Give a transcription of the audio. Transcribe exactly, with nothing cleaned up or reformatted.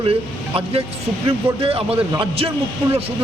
আজকে সুপ্রিম কোর্টে আমাদের রাজ্যের মুখ খুলল শুধু।